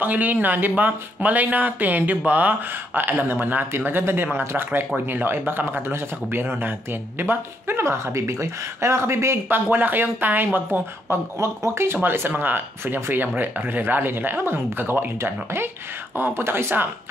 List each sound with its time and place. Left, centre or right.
0.0 s a man's voice: right
11.3 s speech: right
12.0 s a man's voice: right